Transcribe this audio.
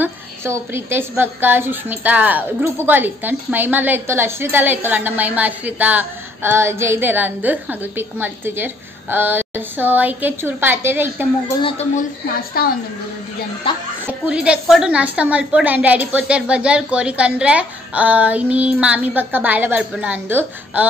So Pritesh ಬಕ್ಕ Sushmita group call ಇತ್ತಂಟ್ ಮೈಮಲ್ಲ ಇತ್ತಲ್ಲ ಅಶ್ರಿತಾಲ ಇತ್ತಲ್ಲ ಅಣ್ಣ ಮೈಮ ಅಶ್ರಿತಾ ಜೈದೇರ ಅಂದು ಅಗಲ್ ಪಿಕ್ ಮಲ್ತುಜರ್. ಸೊ ಐಕೆ ಚೂರು ಪಾತೇರೆ ಐತೆ ಮುಗುಲ್ನ ಮೂಲ್ ನಾಷ್ಟ ಒಂದುಂಡು ಜಂತ ಕೂಲಿ ದೆಕ್ಕೊಡು ನಾಷ್ಟ ಮಲ್ಪೊಡು. ಆ್ಯಂಡ್ ಡ್ಯಾಡಿ ಪೋತೇರ್ ಬಜಾರ್ ಕೋರಿ ಕಂಡ್ರೆ ಇನಿ ಮಾಮಿ ಬಕ್ಕ ಬಾಳೆ ಬರ್ಪುನ ಅಂದು.